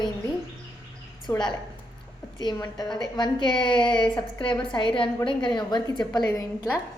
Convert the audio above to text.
పోయింది, చూడాలి వచ్చి ఏమంటుంది. అదే 1K subscribers అయ్యారు అని కూడా ఇంకా నేను ఎవ్వరికి చెప్పలేదు ఇంట్లో.